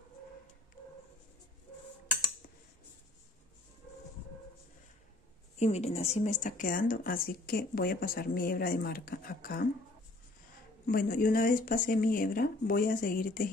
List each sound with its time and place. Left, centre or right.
5.6 s speech: left
10.9 s speech: left